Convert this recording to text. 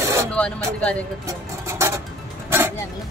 കൊണ്ടുപോകാനും മറ്റു കാര്യങ്ങൾക്കൊക്കെ. ഞങ്ങൾ.